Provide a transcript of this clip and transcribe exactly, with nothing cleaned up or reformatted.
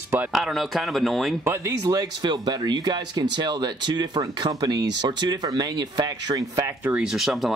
But I don't know, kind of annoying. But these legs feel better. You guys can tell that two different companies or two different manufacturing factories or something